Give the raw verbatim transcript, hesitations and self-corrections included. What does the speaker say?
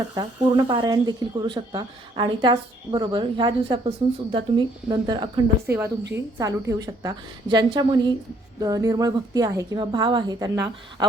शकता, पूर्ण पारायण देखील करू शकता आणि त्याचबरोबर ह्या दिवसापासून सुद्धा तुम्ही नंतर अखंड सेवा तुमची चालू ठेवू शकता. ज्यांच्या मनी निर्मळ भक्ती आहे किंवा भाव आहे त्यांना.